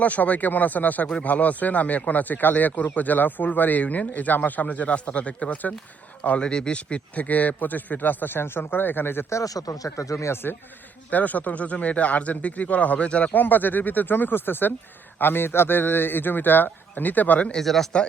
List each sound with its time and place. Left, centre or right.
0.0 s speech: left
9.9 s speech: left
11.1 s speech: left
13.3 s speech: left
17.6 s speech: centre